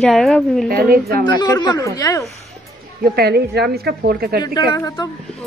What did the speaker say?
जाएगा। पहले एग्जाम तो नॉर्मल हो गया यो। पहले एग्जाम इसका फोड़ के करती क्या? तो।